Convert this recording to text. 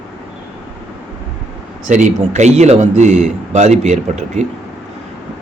சரி, இப்போ கையில் வந்து பாதிப்பு ஏற்பட்டிருக்கு.